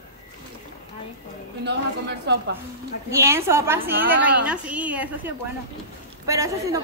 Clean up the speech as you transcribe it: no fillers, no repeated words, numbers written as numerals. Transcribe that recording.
¿Y no vas a comer sopa? Bien, sopa sí, de gallina sí, eso sí es bueno. Pero eso sí no.